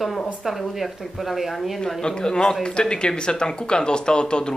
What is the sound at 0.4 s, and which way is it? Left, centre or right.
Speech, centre.